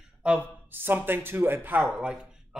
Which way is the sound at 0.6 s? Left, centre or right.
Right.